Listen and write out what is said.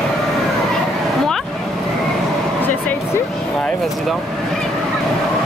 Moi? J'essaie-tu? Ouais, vas-y donc.